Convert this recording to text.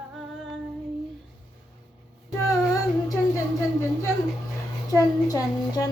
Chan, chan, chan, chan, chan, chan. Chan, chan, chan.